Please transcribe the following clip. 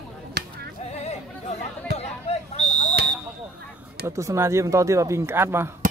ទស្សនាជាបន្តទៀតបាទពីក្អាត់បាទ។